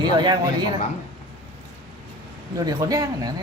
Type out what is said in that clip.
เอาย่างพอดีนะ สองหลัง อยู่ที่คนย่างนะ